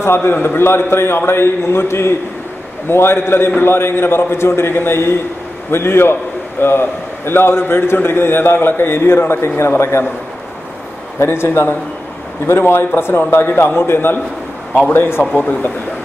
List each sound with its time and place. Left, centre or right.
0.0 s a man's voice: left
11.1 s a man's voice: left
13.2 s a man's voice: left
15.3 s speech: left